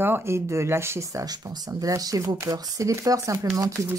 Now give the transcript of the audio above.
Et de lâcher ça, je pense, hein, de lâcher vos peurs. C'est les peurs simplement qui vous